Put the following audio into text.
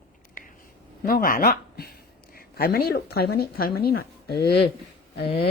นอกหลาเนาะ ถอยมานี่ลูกถอยมานี่ถอยมานี่หน่อย เออ เอ